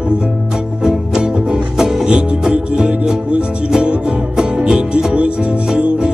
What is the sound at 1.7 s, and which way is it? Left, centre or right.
Music, centre.